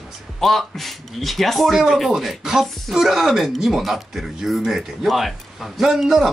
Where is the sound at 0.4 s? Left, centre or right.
Centre.